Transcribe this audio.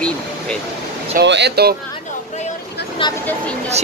Okay. So, eto. Ano, priority na sinabi dyan senior.